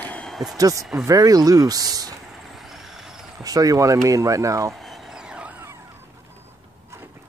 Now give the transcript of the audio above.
It's just very loose. I'll show you what I mean right now.